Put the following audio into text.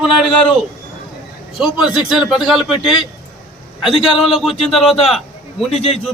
నాయుడు గారు సూపర్ 6 అని పథకాలు పెట్టి అధికారంలోకి వచ్చిన తర్వాత మొండి చేయి.